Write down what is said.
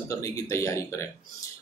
करने की तैयारी करें।